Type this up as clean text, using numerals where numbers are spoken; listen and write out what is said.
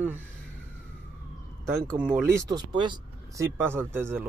Están como listos, pues, sí pasa el test de los.